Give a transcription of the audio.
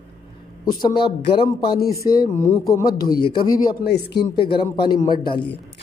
उस समय आप गर्म पानी से मुंह को मत धोइए, कभी भी अपना स्किन पे गर्म पानी मत डालिए।